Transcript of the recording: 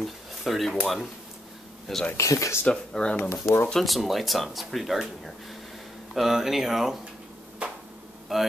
31 as I kick stuff around on the floor. I'll turn some lights on. It's pretty dark in here. Anyhow, I